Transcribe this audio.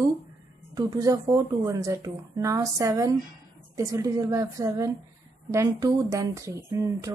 2 2 2 are 4, 2 1 are 2. Now 7, this will divide by 7, then 2, then 3. In